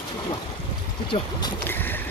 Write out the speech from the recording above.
찍지 마. 찍지 마.